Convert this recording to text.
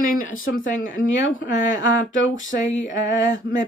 Something new. I do see maybe.